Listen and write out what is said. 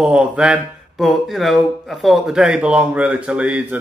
For them. But, you know, I thought the day belonged really to Leeds.